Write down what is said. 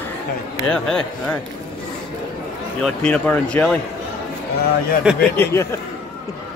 Yeah, hey, all right. You like peanut butter and jelly? Yeah, debating. Yeah.